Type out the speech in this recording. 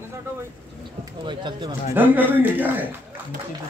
Done कर देंगे, क्या है।